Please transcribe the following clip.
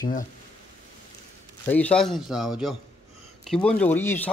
보시면 24cm 나오죠. 기본적으로 24.